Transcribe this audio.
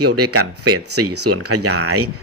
ที่ยวด้วยกันเฟส 4 ส่วนขยาย